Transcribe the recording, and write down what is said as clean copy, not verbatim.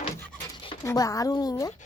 뭐야, 아롱이냐?